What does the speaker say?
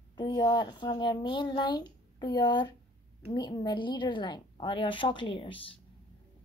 From your main line to your leader line or your shock leaders.